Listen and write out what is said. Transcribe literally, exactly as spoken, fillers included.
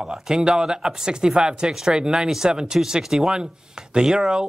King dollar up sixty-five ticks, trading ninety-seven two sixty-one. The euro